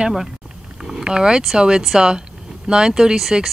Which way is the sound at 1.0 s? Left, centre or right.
Centre.